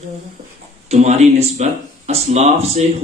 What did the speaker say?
तुम्हारी निस्बत असलाफ से।